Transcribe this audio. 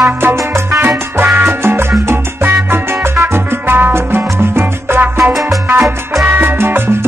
(no speech)